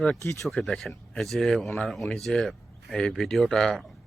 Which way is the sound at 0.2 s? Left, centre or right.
Left.